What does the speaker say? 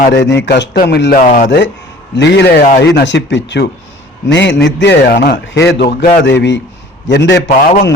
നീ കഷ്ടമില്ലാതെ ലീലയായി നശിപ്പിച്ചു. നീ നിത്യയാണ്. ഹേ ദുർഗാദേവി, എന്റെ പാവങ്ങൾ.